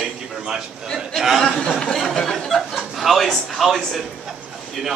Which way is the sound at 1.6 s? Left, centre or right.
Centre.